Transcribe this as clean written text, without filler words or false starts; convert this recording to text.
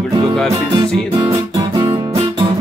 Только апельсин.